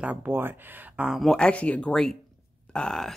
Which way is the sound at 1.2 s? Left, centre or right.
Centre.